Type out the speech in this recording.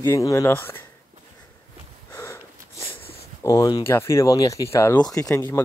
Gegen in der Nacht. Und ja, viele wollen jetzt richtig luchtig, denke ich mal.